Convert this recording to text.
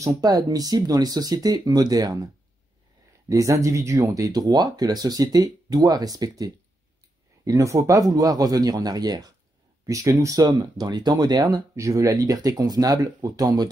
Sont pas admissibles dans les sociétés modernes. Les individus ont des droits que la société doit respecter. Il ne faut pas vouloir revenir en arrière. Puisque nous sommes dans les temps modernes, je veux la liberté convenable aux temps modernes.